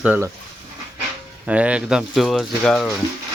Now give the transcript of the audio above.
चला, एकदम प्युअरची कारवड.